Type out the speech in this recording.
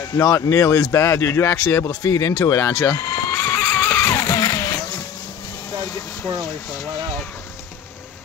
Not nearly as bad, dude. You're actually able to feed into it, aren't you? Started getting squirrely, so I let out.